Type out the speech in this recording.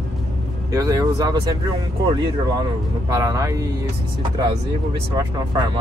Eu usava sempre um colírio lá no Paraná e eu esqueci de trazer. Vou ver se eu acho numa farmácia.